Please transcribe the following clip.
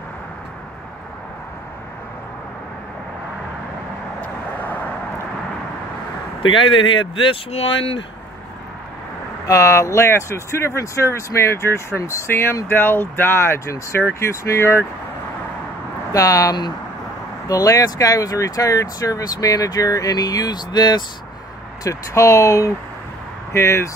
The guy that had this one last, it was two different service managers from Samdel Dodge in Syracuse, New York. The last guy was a retired service manager, and he used this to tow his